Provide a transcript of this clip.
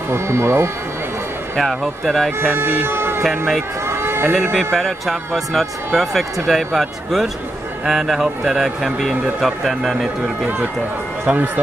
For tomorrow? Yeah, I hope that I can make a little bit better. Jump was not perfect today, but good. And I hope that I can be in the top 10 and it will be a good day.